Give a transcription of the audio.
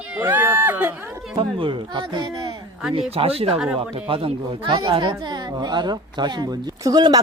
선물 같은 네네. 이게 잣이라고 아까 받은 거 잣 알아? 어, 알아? 잣이 뭔지? 그걸로 막.